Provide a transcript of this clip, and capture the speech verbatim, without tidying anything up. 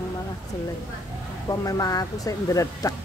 Malah jelek. Apa memang aku sik ndredeg.